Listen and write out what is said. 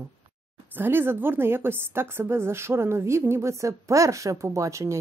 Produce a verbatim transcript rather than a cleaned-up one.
Взагалі Задворний якось так себе зашорено вів, ніби це перше побачення.